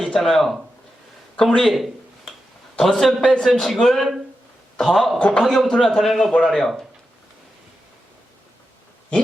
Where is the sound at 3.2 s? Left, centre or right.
Left.